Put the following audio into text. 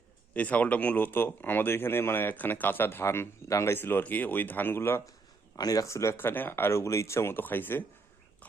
এই ছাগলটা মূলত আমাদের এখানে মানে একখানে কাঁচা ধান ডাঙ্গাইছিল আর কি, ওই ধানগুলা আনি রাখছিল একখানে, আর ওগুলো ইচ্ছা মতো খাইছে।